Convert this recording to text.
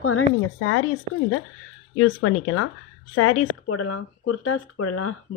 அதனால் நீங்கள் சாரீஸ்க்கும் இதை யூஸ் பண்ணிக்கலாம். சாரீஸ்க்கு போடலாம், குர்தாஸ்க்கு போடலாம்.